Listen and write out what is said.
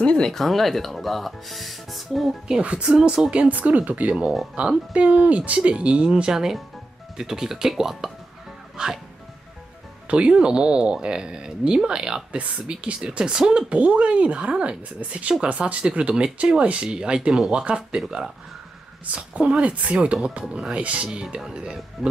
常々考えてたのが、双剣、普通の双剣作る時でも、暗転1でいいんじゃねって時が結構あった。はい。というのも、2枚あって素引きしてる。そんな妨害にならないんですよね。関所からサーチしてくるとめっちゃ弱いし、相手も分かってるから。そこまで強いと思ったことないし、って感じで。